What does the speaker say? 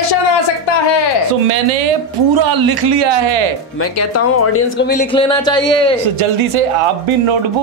आ सकता है। सो मैंने पूरा लिख लिया है। मैं कहता हूं ऑडियंस को भी लिख लेना चाहिए। सो जल्दी से आप भी नोटबुक।